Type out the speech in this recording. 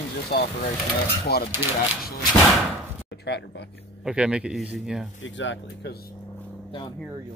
This operation up quite a bit, actually. A tractor bucket. Okay, make it easy, yeah. Exactly, because down here you'll